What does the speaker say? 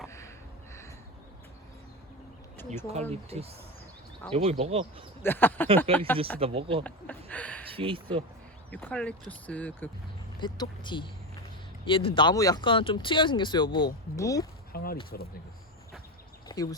좀 유칼립투스. 아우. 여보, 먹어. 유칼립투스 나 먹어. 취해 있어. 유칼립투스 그 배톡티. 얘는 나무 약간 좀 특이하게 생겼어요, 여보. 무? 항아리처럼 생겼어. 이게 무슨.